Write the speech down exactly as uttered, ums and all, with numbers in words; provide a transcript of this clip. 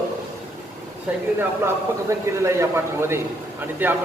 सायकलीने आपलं आत्मकथन केलेलं आहे या पाठामध्ये आणि ते आपण.